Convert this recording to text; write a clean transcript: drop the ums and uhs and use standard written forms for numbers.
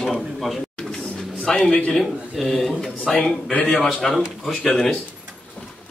Sayın Vekilim, Sayın Belediye Başkanım, hoş geldiniz.